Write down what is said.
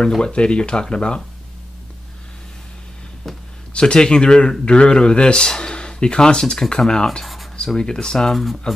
To what theta you're talking about. So taking the derivative of this, the constants can come out. So we get the sum of